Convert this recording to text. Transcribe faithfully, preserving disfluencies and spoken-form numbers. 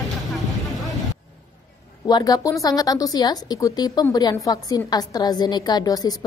Warga pun sangat antusias ikuti pemberian vaksin AstraZeneca dosis.